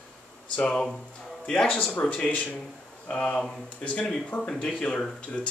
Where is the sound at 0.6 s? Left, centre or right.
Centre.